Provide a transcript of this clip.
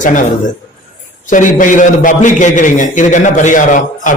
பிரச்சனை வருது. சரி, இப்ப இது வந்து பப்ளிக் கேட்குறீங்க, இதுக்கு என்ன பரிகாரம்?